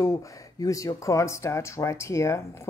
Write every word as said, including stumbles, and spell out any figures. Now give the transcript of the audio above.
Use your cornstarch right here.